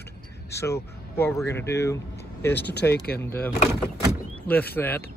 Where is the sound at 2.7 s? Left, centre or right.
Left.